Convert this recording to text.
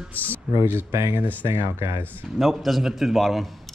Really just banging this thing out, guys. Nope, doesn't fit through the bottom one.